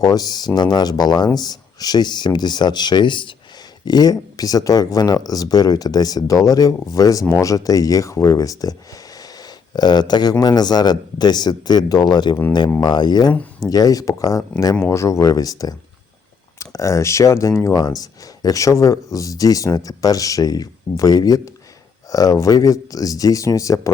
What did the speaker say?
Ось на наш баланс 6,76. І після того, як ви збираєте 10 доларів, ви зможете їх вивести. Так як в мене зараз 10 доларів немає, я їх поки не можу вивести. Ще один нюанс. Якщо ви здійснюєте перший вивід, вивід здійснюється.